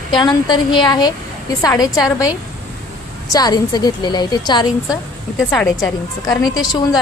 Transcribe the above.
त्यानंतर हे आहे ती 4.5 बाय 4 इंच घेतलेलं आहे. ते 4 इंच, इथे 4.5 इंच, कारण इथे शिवून.